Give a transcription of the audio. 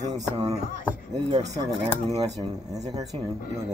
Song. This is our second acting lesson as a cartoon.